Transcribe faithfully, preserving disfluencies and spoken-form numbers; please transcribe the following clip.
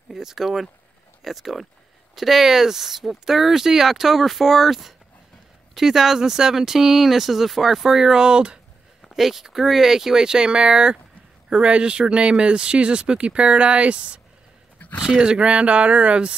It's going. It's going. Today is Thursday, October fourth, two thousand seventeen. This is a, our four-year-old Grulla A Q H A mare. Her registered name is She's a Spooky Paradise. She is a granddaughter of